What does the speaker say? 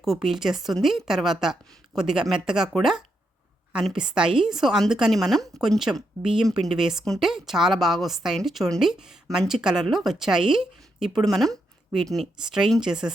ఎక్కువ పీల్చేస్తుంది, తర్వాత కొద్దిగా మెత్తగా కూడా అనిపిస్తాయి. సో అందుకని మనం కొంచెం బియ్యం పిండి వేసుకుంటే చాలా బాగా వస్తాయండి. చూడండి, మంచి కలర్లో వచ్చాయి. ఇప్పుడు మనం వీటిని స్ట్రెయిన్ చేసేసుకుందాం.